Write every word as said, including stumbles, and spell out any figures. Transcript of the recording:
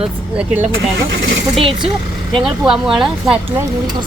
കിള്ള ഫുഡായിരുന്നു. Food കഴിച്ചു. ഞങ്ങൾ പോകാൻ പോവാണ് ഫ്ലാറ്റിൽ. ഇനി കുറച്ച്.